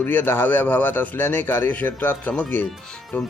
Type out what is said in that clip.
सूर्य 10व्या भावात असल्याने कार्यक्षेत्रात चमक येईल. तुमचा.